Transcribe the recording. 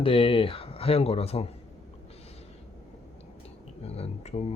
하얀 거라서 난 좀.